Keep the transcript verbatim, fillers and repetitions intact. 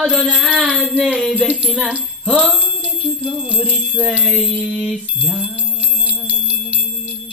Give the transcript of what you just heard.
Do nad nebesima, ovdje čutvori sve i sjaj.